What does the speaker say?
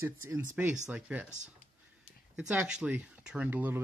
Sits in space like this. It's actually turned a little bit.